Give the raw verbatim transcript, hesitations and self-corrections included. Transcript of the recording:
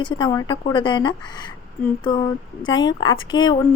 কিছু তেমন একটা করে দেয় না। তো যাই হোক, আজকে ও।